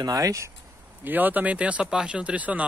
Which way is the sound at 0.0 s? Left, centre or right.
Right.